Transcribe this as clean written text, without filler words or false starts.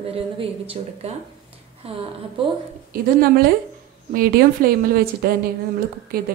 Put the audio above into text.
വരെ ഒന്ന് വേവിച്ച് കൊടുക്കുക. അപ്പോൾ ഇതും നമ്മൾ മീഡിയം ഫ്ലെയിമിൽ വെച്ചിട്ട് തന്നെയാണ് നമ്മൾ കുക്ക് ചെയ്തെടുക്കുന്നത്.